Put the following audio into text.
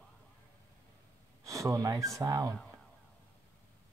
So nice sound.